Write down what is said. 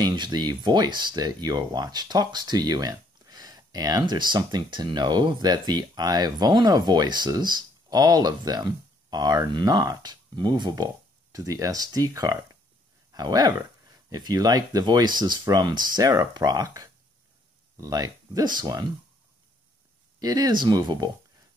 Change the voice that your watch talks to you in. And there's something to know that the Ivona voices, all of them, are not movable to the SD card. However, if you like the voices from CereProc, like this one, it is movable.